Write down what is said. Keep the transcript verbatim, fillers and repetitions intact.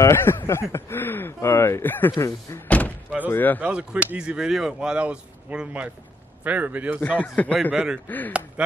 All right. Wow, that was, yeah. That was a quick, easy video, and wow, that was one of my favorite videos. Sounds way better.